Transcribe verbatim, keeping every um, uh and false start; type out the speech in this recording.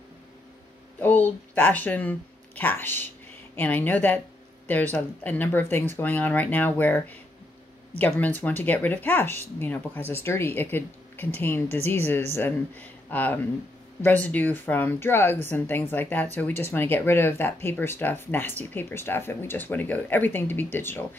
Old-fashioned cash. And I know that there's a, a number of things going on right now where governments want to get rid of cash, you know, because it's dirty. It could contain diseases and um, residue from drugs and things like that. So we just want to get rid of that paper stuff, nasty paper stuff, and we just want to go everything to be digital.